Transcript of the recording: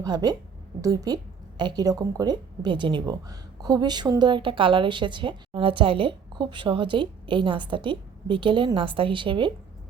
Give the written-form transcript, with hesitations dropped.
ভাবে দুই পিঠ একই রকম করে ভেজে নিব। খুবই সুন্দর একটা কালার এসেছে। আপনারা চাইলে খুব সহজেই এই নাস্তাটি বিকেলের নাস্তা হিসেবে।